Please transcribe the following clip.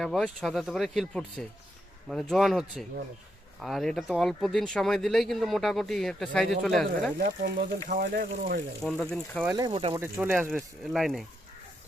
বয়স 6 দাঁত পরে খিল ফুটছে, মানে জোয়ান হচ্ছে। আর এটা তো অল্প দিন সময় দিলেই কিন্তু মোটামুটি একটা সাইজে চলে আসবে না? 15 দিন খাওয়াইলে গরু হয়ে যাবে। 15 দিন খাওয়াইলে মোটামুটি চলে আসবে লাইনে।